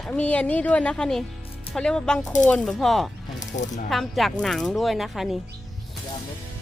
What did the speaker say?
มีอันนี้ด้วยนะคะนี่เขาเรียกว่าบังโคลนบ่พ่อ ทางโคตรนา ทำจากหนังด้วยนะคะนี่ ยางรถ